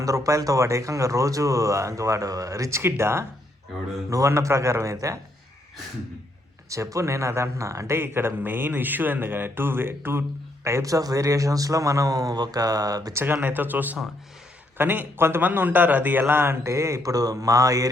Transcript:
100 రూపాయలతో వాడు ఏకంగా రోజు ఇంక వాడు రిచ్ కిడ్డా? ఎవడు? నువ్వన్న ప్రకారం అయితే చెప్పు, నేను అది అంటున్నా. అంటే ఇక్కడ మెయిన్ ఇష్యూ ఎందుకంటే two types of వేరియేషన్స్లో మనం ఒక బిచ్చగాన్ని అయితే చూస్తాం. కానీ కొంతమంది ఉంటారు. అది ఎలా అంటే ఇప్పుడు మా ఏరియా.